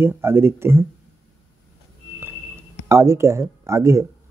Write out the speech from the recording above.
आगे देखते हैं, आगे क्या है, आगे है।